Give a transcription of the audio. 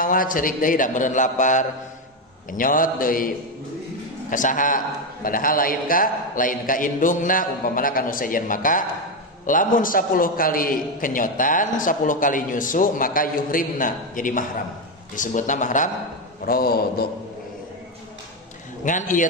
Cerik deui da meureun lapar, kenyot deui ka saha, padahal lain ka indungna umpamana ka nu sejen. Maka lamun 10 kali kenyotan, 10 kali nyusu, maka yuhrimna jadi mahram, disebutna mahram rodo. Ngan ieu.